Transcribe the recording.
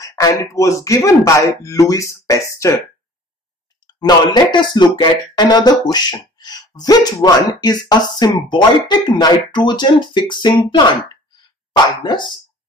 and it was given by Louis Pasteur. Now let us look at another question. Which one is a symbiotic nitrogen fixing plant? Pinus,